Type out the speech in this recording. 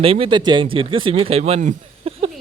ไหนมีแต่แจงจืดก็สิมีไขมัน